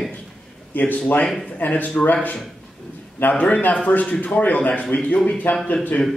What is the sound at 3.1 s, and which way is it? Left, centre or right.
A man's voice, left.